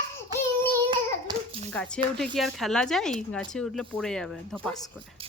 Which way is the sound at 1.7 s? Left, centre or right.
Centre.